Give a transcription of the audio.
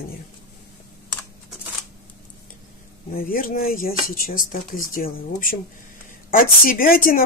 Наверное, я сейчас так и сделаю. В общем, от себятина.